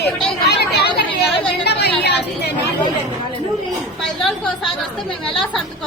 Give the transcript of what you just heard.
10 రోజులకు ఒకసారి వస్తే మేము ఎలా సర్దుకోవాలి?